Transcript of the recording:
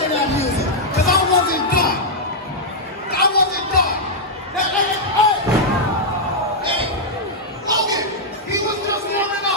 That music, because I wasn't done. I wasn't done. Hey, Logan, he was just warming up.